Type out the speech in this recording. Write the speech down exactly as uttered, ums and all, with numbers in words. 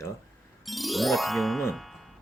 오늘 같은 경우는.